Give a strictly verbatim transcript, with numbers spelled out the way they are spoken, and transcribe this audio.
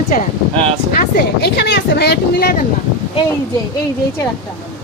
চেরাক হ্যাঁ আছে। আছে, এখানে আছে ভাই, একটু মিলাই দেন না। এই যে এই যে এই চেরাকটা।